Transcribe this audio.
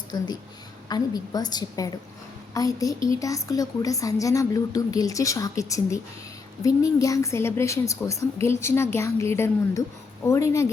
వస్తుంది అని big boss చెప్పాడు. అయితే ఈ టాస్క్లో కూడా సంజన బ్లూ టీమ్ గెలిచి షాక్ ఇచ్చింది. Winning gang celebrations కోసం గెలిచిన గ్యాంగ్ లీడర్ ముందు ఓడిన.